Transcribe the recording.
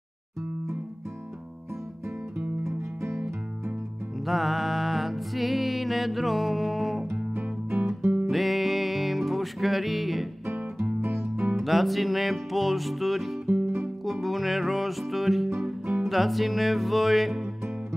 Dați-ne drumul din pușcărie, dați-ne posturi cu bune rosturi, dați-ne voie.